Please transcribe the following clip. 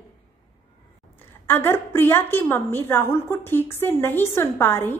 अगर प्रिया की मम्मी राहुल को ठीक से नहीं सुन पा रही।